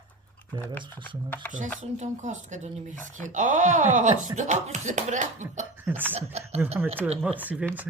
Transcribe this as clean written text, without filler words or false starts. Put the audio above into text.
Teraz przesunąć to. Przesuń tą kostkę do niemieckiego. O, dobrze, brawo. Więc my mamy tu emocji więcej.